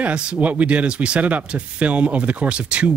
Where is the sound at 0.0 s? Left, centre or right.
Centre.